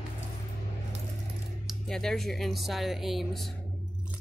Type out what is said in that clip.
Yeah, there's your inside of the Ames.